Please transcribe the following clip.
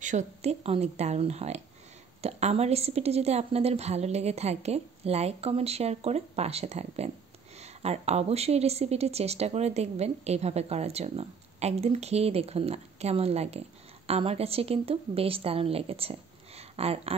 সত্যি অনেক দারুণ হয়। তো আমার রেসিপিটি যদি আপনাদের ভালো লেগে থাকে, like, comment, share করে পাশে থাকবেন। আর অবশ্যই রেসিপিটি চেষ্টা করে দেখবেন এইভাবে করার জন্য। একদিন খেয়েই দেখুন না কেমন লাগে। আমার কাছে কিন্তু বেশ দারুণ লেগেছে। আর